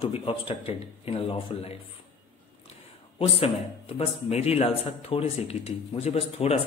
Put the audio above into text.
To be obstructed in a lawful life. उस समय तो बस मेरी लालसा थोड़े से की थी, मुझे बस थोड़ा सा।